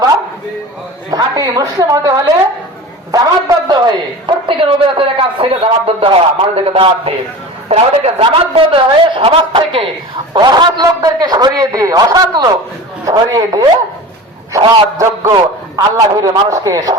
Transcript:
খাঁটি মুসলিম হতে হলে জামাতবদ্ধ হয়ে প্রত্যেকের নবীর কাছ থেকে জামাতবদ্ধ হওয়া, মানুষদেরকে দাওয়াত দিয়ে, তাহলে আমাদেরকে জামাতবদ্ধ হয়ে সমাজ থেকে অসৎ লোকদেরকে সরিয়ে দিয়ে, অসৎ লোক সরিয়ে দিয়ে সৎ যোগ্য আল্লাহ ভীরু মানুষকে।